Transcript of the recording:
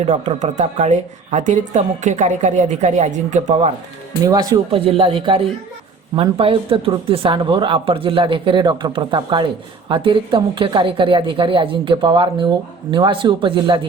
Doctor Pratap काळे, अतिरिक्त मुख्य कार्यकारी अधिकारी अजिंक्य पवार, निवासी उपजिल्हाधिकारी मनपायुक्त तृप्ती सांडभोर, अपर जिल्हाधिकारी डॉक्टर प्रताप काळे, अतिरिक्त मुख्य कार्यकारी अधिकारी अजिंक्य पवार, निवासी उपजिल्हाधिकारी.